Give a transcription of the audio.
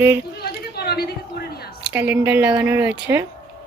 Calendar লাগানো রয়েছে।